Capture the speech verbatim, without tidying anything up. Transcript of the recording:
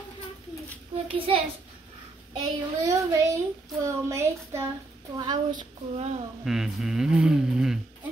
Look, it says, a little rain will make the flowers grow. Mm-hmm.